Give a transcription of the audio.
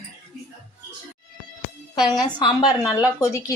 பாருங்க, சாம்பார் நல்லா கொதிக்குது.